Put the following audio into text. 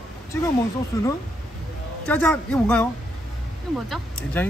찍어 먹는 소스는 짜잔! 이거 뭔가요? 이거 뭐죠? 된장.